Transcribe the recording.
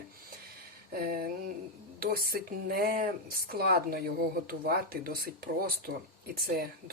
Досить не складно його готувати, досить просто. І це